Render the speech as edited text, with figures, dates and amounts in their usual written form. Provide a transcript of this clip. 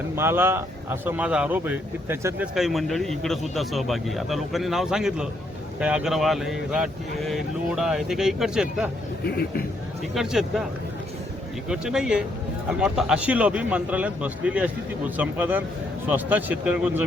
आणि मला असं माझा आरोप आहे की त्याच्यातलेच काही मंडळी इकडं सुद्धा सहभागी आहे. आता लोकांनी नाव सांगितलं, काही अग्रवाल आहे, राठी आहे, लोढा आहे, ते काही इकडचे आहेत का? इकडचे आहेत का? इकडचे नाही आहे. आणि मला वाटतं अशी लॉबी मंत्रालयात बसलेली असती, ती भूसंपादन स्वस्तात शेतकऱ्यांकडून जमीन.